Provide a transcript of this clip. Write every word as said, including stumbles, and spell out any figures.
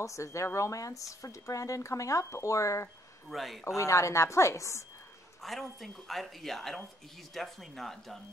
Is there romance for Brandon coming up, or Right. Are we not in that place? I don't think I yeah, I don't he's definitely not done.